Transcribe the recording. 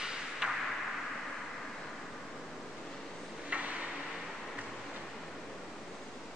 (no speech)